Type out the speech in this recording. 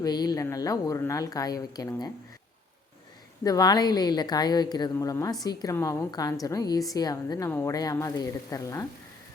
வெயிலில் நல்லா ஒரு நாள் காய வைக்கணுங்க. இந்த வாழை இலையில் காய வைக்கிறது மூலமாக சீக்கிரமாகவும் காஞ்சிரும், ஈஸியாக வந்து நம்ம உடையாமல் அதை எடுத்துடலாம்.